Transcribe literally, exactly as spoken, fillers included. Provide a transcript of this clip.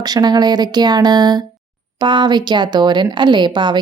ഭക്ഷണങ്ങൾ ഏതൊക്കെയാണ്? പാവയ്ക്ക തോരൻ അല്ലേ? പാവ.